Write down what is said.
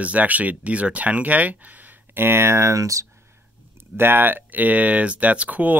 Is actually, these are 10K, and that's cool.